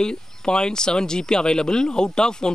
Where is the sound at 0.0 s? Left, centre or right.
Left.